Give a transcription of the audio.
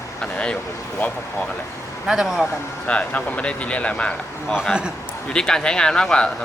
อันไหนน่าอยู่ผมว่าพอๆกันแหละ น่าจะพอๆกัน ใช่ ถ้าคนไม่ได้ซีเรียสอะไรมากอะพอกัน อยู่ที่การใช้งานมากกว่า